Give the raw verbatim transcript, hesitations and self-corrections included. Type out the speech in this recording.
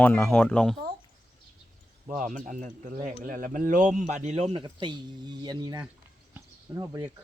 อนนะโหดลง บ่มันอันนั้นตอนแรกแล้วแล้วมันล้มบาดนี้ล้มแล้วก็ตีอันนี้นะ มันฮอดบ่ได้